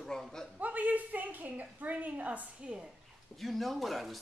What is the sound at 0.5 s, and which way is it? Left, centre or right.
A woman's voice, right.